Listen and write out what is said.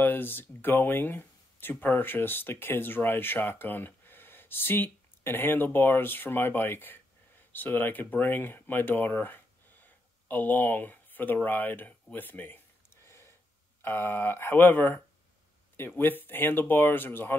Was going to purchase the Kidsride Shotgun seat and handlebars for my bike so that I could bring my daughter along for the ride with me. However, with handlebars, it was